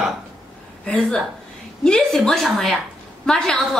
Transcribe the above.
儿子，你这怎么想的呀？妈这样做。